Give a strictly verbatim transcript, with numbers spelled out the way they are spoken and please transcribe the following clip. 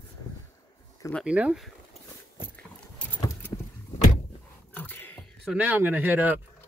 can let me know. Okay, so now I'm gonna head up.